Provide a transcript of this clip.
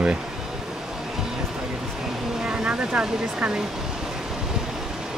Next target is coming. Yeah, another target is coming.